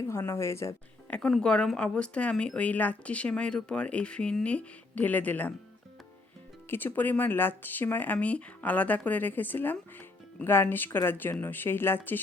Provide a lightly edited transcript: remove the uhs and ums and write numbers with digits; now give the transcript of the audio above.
ঘন হয়ে যাবে। এখন গরম অবস্থায় আমি ওই লাচ্ছি সেমাইয়ের উপর এই ফিরনি ঢেলে দিলাম। কিছু পরিমাণ লাচ্ছি সেমাই আমি আলাদা করে রেখেছিলাম গার্নিশ করার জন্য, সেই লাচ্ছি।